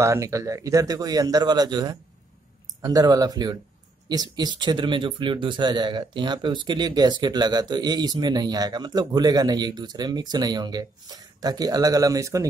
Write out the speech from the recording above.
बाहर निकल जाएगा। इधर देखो ये अंदर वाला जो है, अंदर वाला फ्लूइड, इस छिद्र में जो फ्लूइड दूसरा जाएगा, तो यहाँ पे उसके लिए गैस्केट लगा, तो ये इसमें नहीं आएगा, मतलब घुलेगा नहीं, एक दूसरे मिक्स नहीं होंगे, ताकि अलग अलग मैं इसको।